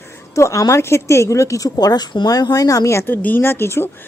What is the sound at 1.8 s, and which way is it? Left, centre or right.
Speech, left.